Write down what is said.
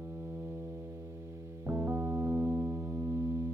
(no speech)